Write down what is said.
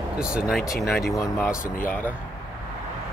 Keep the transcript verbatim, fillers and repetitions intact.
This is a nineteen ninety-one Mazda Miata.